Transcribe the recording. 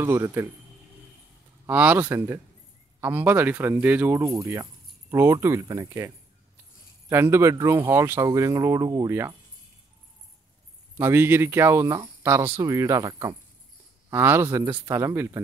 ദൂരത്തിൽ 6 സെൻറ്റ് 50 അടി ഫ്രണ്ടേജോടുകൂടിയ പ്ലോട്ട് വിൽപ്പനയ്ക്ക് 2 ബെഡ്റൂം ഹാൾ സൗകര്യങ്ങളോടുകൂടിയ നവീകരിക്കാവുന്ന ടെറസ് വീടടക്കം 6 സെൻറ്റ് സ്ഥലം വിൽപ്പന.